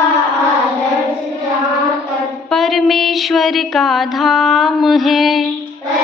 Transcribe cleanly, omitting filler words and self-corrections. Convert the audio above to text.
परमेश्वर का धाम है।